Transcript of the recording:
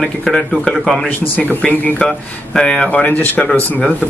మనకి ఇక్కడ two colour combinations, ఇంకా పింక్ ఇంకా ఆరెంజిష్ కలర్ వస్తుంది కదా.